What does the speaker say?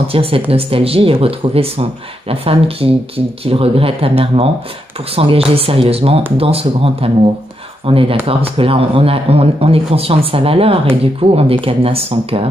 Cette nostalgie et retrouver la femme qu'il regrette amèrement pour s'engager sérieusement dans ce grand amour. On est d'accord parce que là, on est conscient de sa valeur et du coup, on décadenasse son cœur.